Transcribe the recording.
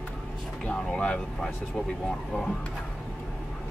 It's going all over the place. That's what we want. Oh.